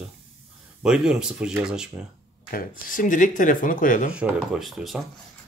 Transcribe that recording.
Bayılıyorum sıfır cihaz açmaya. Evet. Şimdilik telefonu koyalım. Şöyle koy istiyorsan.